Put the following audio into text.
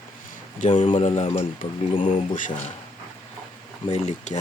Diyan yung malalaman pag lumubo siya, may leak yan.